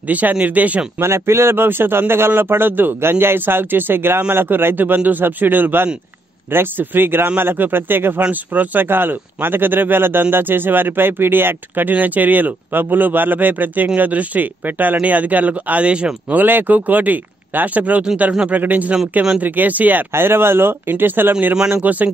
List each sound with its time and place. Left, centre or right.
0.1 s speech: right
1.0 s a man's voice: right
3.0 s a man's voice: right
16.3 s speech: right
20.1 s a man's voice: right